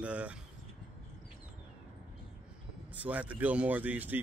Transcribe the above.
So I have to build more of these.